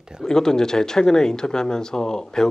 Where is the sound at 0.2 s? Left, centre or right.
Centre.